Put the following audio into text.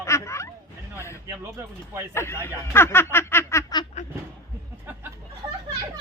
ไอ้น้อยเตรียมลบด้วยกูจะปล่อยเสร็จหลายอย่าง